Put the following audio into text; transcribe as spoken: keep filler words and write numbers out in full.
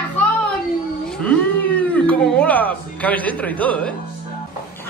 ¡Cajón! ¡Mmm! ¡Cómo mola! Cabes dentro y todo, ¿eh?